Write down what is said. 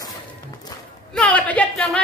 No wata ƴettan.